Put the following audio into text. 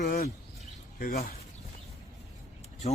제가.